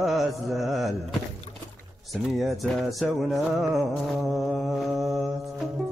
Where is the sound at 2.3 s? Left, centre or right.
Centre.